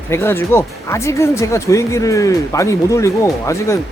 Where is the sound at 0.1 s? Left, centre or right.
Centre.